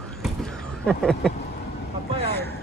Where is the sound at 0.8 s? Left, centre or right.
Centre.